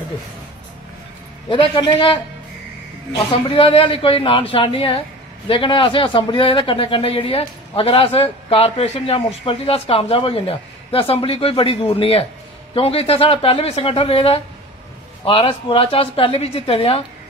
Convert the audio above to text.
एह्दे कन्नै गै असैंबली दा ते हाली कोई नांऽ नशान निं ऐ, लेकिन असें असैंबली दा एह्दे कन्नै कन्नै जेह्ड़ी ऐ, अगर अस कारपोरेशन जां म्युनिसिपल च अस कामयाब होई जन्ने आं ते असैंबली कोई बड़ी दूर निं ऐ, क्योंकि इत्थै साढ़ा पैह्लें बी संगठन रेह्दा ऐ, आरएस पुरा च अस पैह्लें बी जित्ते दे आं।